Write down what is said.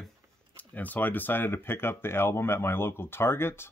And so I decided to pick up the album at my local Target.